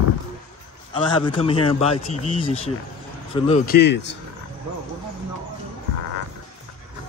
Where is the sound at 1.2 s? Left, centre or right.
Centre.